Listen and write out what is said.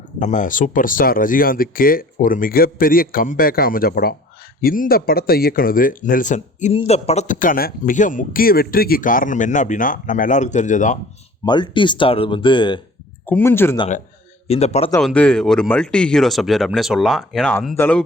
நம்ம super star ரஜினிகாந்துக்கே ஒரு மிகப்பெரிய கம்பேக்காக அமைஞ்ச படம். இந்த படத்தை இயக்குனது நெல்சன். இந்த படத்துக்கான மிக முக்கிய வெற்றிக்கு காரணம் என்ன அப்படின்னா, நம்ம எல்லாருக்கும் தெரிஞ்சதுதான், மல்டி ஸ்டார் வந்து குமிஞ்சிருந்தாங்க. இந்த படத்தை வந்து ஒரு multi hero subject அப்படின்னே சொல்லலாம். ஏன்னா அந்த அளவுக்கு.